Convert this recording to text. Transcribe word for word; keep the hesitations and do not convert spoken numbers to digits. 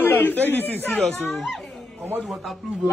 Take this thing serious o. Comot the waterproof o.